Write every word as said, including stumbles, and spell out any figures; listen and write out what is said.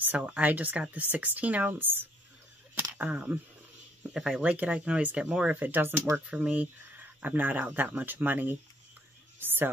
So I just got the sixteen ounce. Um, if I like it, I can always get more. If it doesn't work for me, I'm not out that much money. So.